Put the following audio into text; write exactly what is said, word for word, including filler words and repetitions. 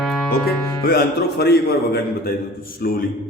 Okay, હવે અંતરો ફરી એકવાર વગાડીને બતાવી દઉં છું સ્લોલી.